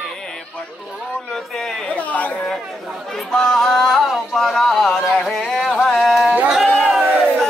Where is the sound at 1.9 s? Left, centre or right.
Left.